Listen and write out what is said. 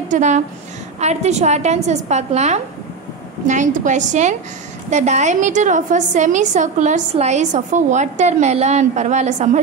தான். அடுத்து short answers பார்க்கலாம். Ninth question, the diameter of a semi circular slice of a watermelon. பரவாயில்ல, summer.